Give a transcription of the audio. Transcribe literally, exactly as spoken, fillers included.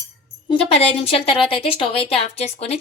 ఇంకా పదహైదు నిమిషాల తర్వాత అయితే స్టవ్ అయితే ఆఫ్ చేసుకొని.